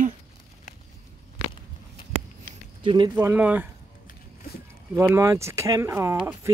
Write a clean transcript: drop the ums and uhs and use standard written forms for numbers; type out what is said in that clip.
You need one more. One more chicken or fish?